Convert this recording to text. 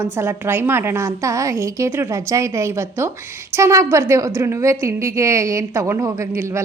ಒಂದ್ಸಲ ಟ್ರೈ ಮಾಡೋಣ ಅಂತ. ಹೇಗಿದ್ರು ರಜಾ ಇದೆ ಇವತ್ತು, ಚೆನ್ನಾಗಿ ಬರದೆ ಹೋದ್ರೂ ತಿಂಡಿಗೆ ಏನು ತೊಗೊಂಡು ಹೋಗಂಗಿಲ್ವಲ್ಲ.